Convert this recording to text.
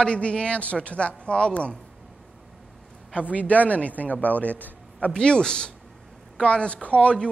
The answer to that problem? Have we done anything about it? Abuse. God has called you.